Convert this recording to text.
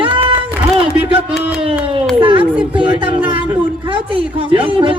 เอาบิดครับโอ้ 30 ปีตำนานบุญข้าวจี่ของ เสียงปรบ